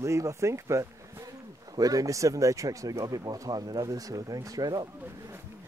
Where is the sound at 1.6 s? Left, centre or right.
Right.